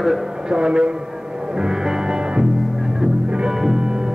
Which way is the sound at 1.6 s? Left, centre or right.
Centre.